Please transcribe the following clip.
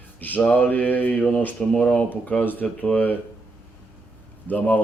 Žal je i ono što moramo pokazati, a to je da malo